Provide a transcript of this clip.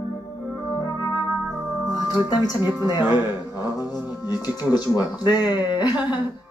와, 돌담이 참 예쁘네요. 네, 아, 이끼 낀 것 좀 봐요. 네.